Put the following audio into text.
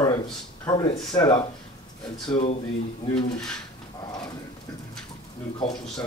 permanent setup until the new cultural center.